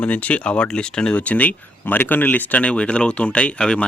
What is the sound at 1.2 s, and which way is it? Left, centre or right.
Speech, left.